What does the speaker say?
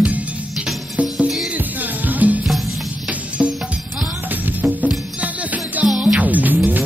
It is now. Huh? Now listen, y'all.